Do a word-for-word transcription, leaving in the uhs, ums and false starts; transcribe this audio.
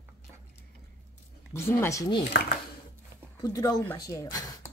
무슨 맛이니? 부드러운 맛이에요.